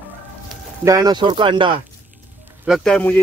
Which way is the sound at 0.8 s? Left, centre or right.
Right.